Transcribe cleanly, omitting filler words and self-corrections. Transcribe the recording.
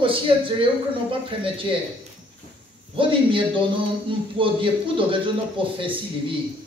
Sie dzürieu krünuo ba phremecie. Vo di mia donu n puo die pu dokecü no puo pfhe silie vi.